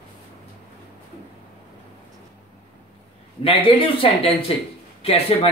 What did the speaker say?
Negative sentences कैसे।